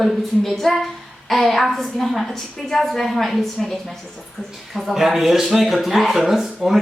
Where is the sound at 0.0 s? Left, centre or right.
Centre.